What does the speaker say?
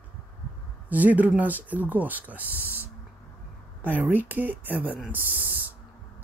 Zydrunas Ilgauskas, Tyreke Evans.